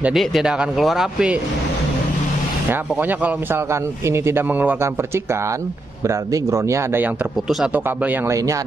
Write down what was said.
Jadi tidak akan keluar api. Ya, pokoknya kalau misalkan ini tidak mengeluarkan percikan, berarti groundnya ada yang terputus atau kabel yang lainnya.